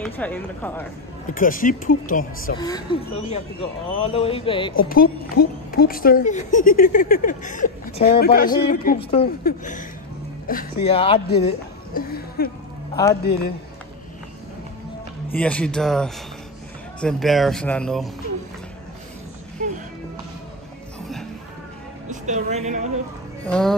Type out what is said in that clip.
In the car. Because she pooped on herself. So we have to go all the way back. Oh, poop, poop, poopster. Tell everybody, hey, poopster. See, I did it. I did it. Yes, she does. It's embarrassing, I know. It's still raining out here?